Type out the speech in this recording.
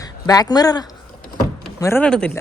Back mirror എടുത്തില്ല.